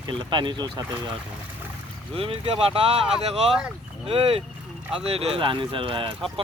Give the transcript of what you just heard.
খেললে পানি তোর সাথে। দুই মিনিটকে বাটা আ দেখো এই আজ এটা। জানি স্যার ভাই।